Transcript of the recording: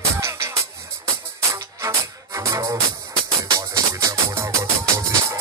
Yo, the man them with them own a got.